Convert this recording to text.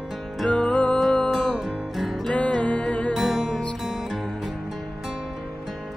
לא.